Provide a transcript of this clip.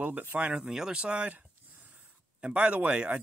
A little bit finer than the other side. And by the way, I